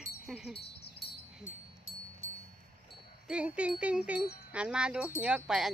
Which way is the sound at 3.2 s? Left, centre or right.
Centre.